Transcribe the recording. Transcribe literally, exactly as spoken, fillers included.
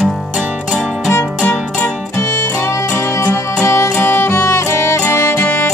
(no speech)